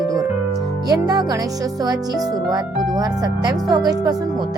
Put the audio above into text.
यंदा गणेशोत्सवाची सुरुवात बुधवार 27 ऑगस्ट पासून होत.